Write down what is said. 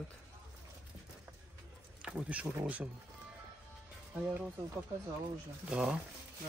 Вот еще розовый. А я розовый показала уже. Да.